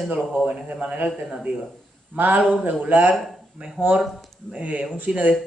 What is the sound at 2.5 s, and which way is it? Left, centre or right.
Speech, right.